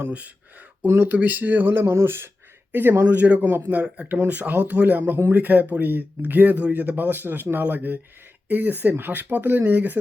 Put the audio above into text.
মানুষ উন্নত বিশ্বে হলে মানুষ, এই যে মানুষ যেরকম আপনার একটা মানুষ আহত হলে আমরা হুমড়ি খেয়ে পড়ি, ঘিরে ধরি যাতে বাতাস টাতাস না লাগে, এই যে সেম হাসপাতালে নিয়ে গেছে।